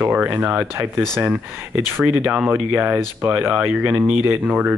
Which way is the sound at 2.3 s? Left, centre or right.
Centre.